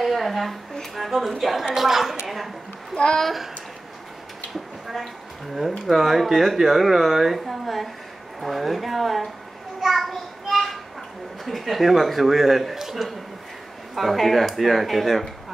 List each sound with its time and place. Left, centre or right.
0.0 s a woman's voice: centre
2.9 s a child's voice: left
5.6 s speech: centre
9.9 s child singing: centre
11.4 s speech: centre